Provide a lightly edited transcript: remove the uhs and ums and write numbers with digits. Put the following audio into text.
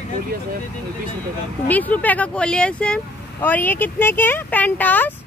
20 रुपए का कोलियस है। और ये कितने के हैं पेंटास?